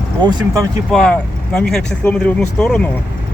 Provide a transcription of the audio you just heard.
В общем, там типа нам їхати 50 км в одну сторону.